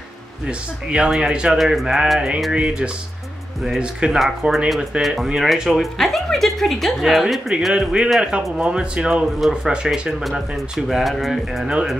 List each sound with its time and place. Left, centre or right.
0.5 s speech: centre
7.7 s speech: centre
9.4 s speech: centre